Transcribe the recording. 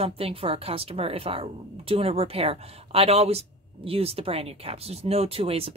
Something for a customer, if I were doing a repair, I'd always use the brand new caps. There's no two ways.